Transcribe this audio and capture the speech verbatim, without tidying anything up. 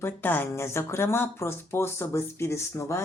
Питання, зокрема про способи співіснування.